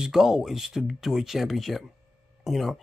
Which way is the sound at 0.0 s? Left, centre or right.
Centre.